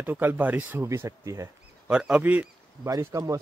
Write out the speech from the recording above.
तो कल बारिश हो भी सकती है। और अभी बारिश का मौसम।